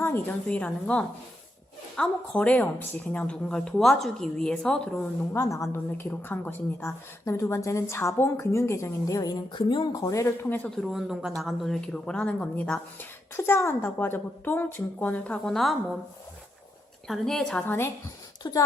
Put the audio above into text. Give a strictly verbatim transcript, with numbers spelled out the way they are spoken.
이전 수익이라는 건 아무 거래 없이 그냥 누군가를 도와주기 위해서 들어온 돈과 나간 돈을 기록한 것입니다. 그다음에 두 번째는 자본금융계정인데요. 이는 금융거래를 통해서 들어온 돈과 나간 돈을 기록을 하는 겁니다. 투자한다고 하죠. 보통 증권을 타거나 뭐 다른 해외 자산에 투자.